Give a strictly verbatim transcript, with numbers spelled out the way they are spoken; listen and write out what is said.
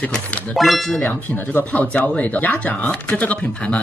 这个的优之良品的这个泡椒味的鸭掌，就这个品牌嘛。